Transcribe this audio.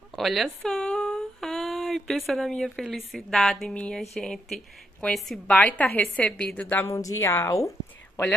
Olha só, ai, pensa na minha felicidade, minha gente, com esse baita recebido da Mundial. Olha.